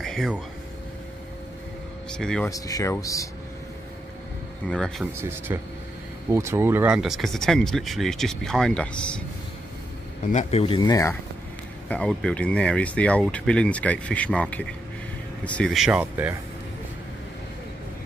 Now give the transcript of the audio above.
Hill. See the oyster shells and the references to water all around us, because the Thames literally is just behind us. And that building there, that old building there, is the old Billingsgate fish market. You can see the shard there.